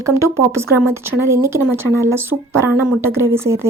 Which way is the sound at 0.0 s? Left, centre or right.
Centre.